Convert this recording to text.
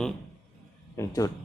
หนึ่งจุด